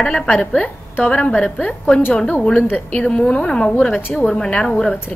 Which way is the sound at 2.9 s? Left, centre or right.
Left.